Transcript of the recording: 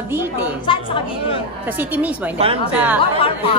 Cavite. Saan sa Cavite? Sa city mismo, hindi. Farm Sa Farm.